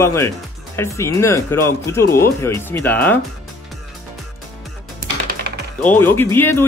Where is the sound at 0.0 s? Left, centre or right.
Centre.